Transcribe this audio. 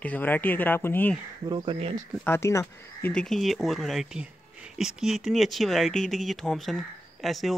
Variety अगर आपको नहीं ग्रो करनी आती ना, ये देखिए ये और वैरायटी है इसकी, इतनी अच्छी वैरायटी। देखिए ये थॉमसन ऐसे।